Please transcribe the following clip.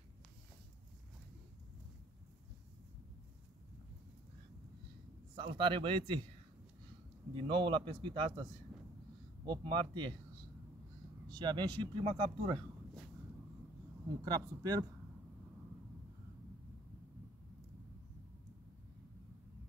Salutare băieții! Din nou la pescuit astăzi, 8 martie, și avem și prima captură. Un crap superb.